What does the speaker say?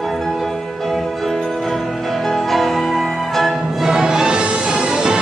(no speech)